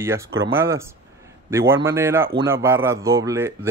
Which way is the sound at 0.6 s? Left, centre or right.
Centre.